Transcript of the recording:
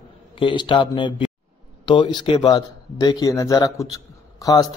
के स्टाफ ने भी। तो इसके बाद देखिए नज़ारा कुछ खास था।